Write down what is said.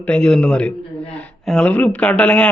Return ചെയ്തിട്ടുണ്ടെന്ന് അറിയും. ഞങ്ങൾ ഫ്ലിപ്കാർട്ട് അല്ലെങ്കിൽ.